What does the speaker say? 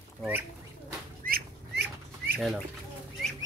Oh. Ayan oh.